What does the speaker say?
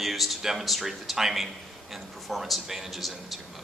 Used to demonstrate the timing and the performance advantages in the two modes.